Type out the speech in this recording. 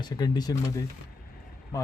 अशा कंडिशनमध्ये.